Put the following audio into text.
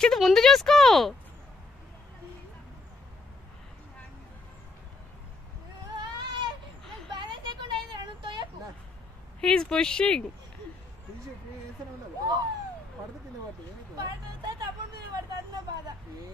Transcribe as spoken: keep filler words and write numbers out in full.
ముందు చూసుకో. He's pushing. పడితే కింద పడుతుంది. పడితే తప్పుడు మీద పడుతుంది నా బాధ.